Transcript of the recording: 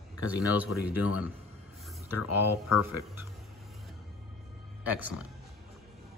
Because he knows what he's doing. They're all perfect. Excellent.